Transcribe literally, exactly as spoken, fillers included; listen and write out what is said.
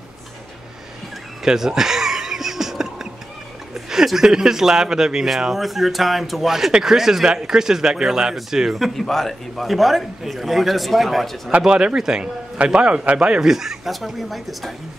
Because It's a good movie. He's laughing at me now. It's worth your time to watch it. And Chris is back. Chris is back there laughing too. He bought it. He bought it. He bought it? There you go. Yeah, he got a He's gonna watch it. He's gonna swag bag. watch it tonight. I bought everything. I buy. I buy everything. That's why we invite this guy. He